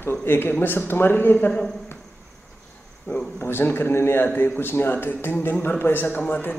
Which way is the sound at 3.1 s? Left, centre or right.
Left.